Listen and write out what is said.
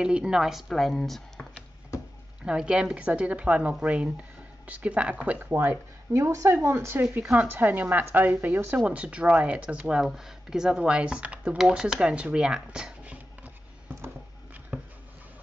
Really nice blend. Now again, because I did apply more green, just give that a quick wipe. And you also want to, if you can't turn your mat over, you also want to dry it as well, because otherwise the water's going to react.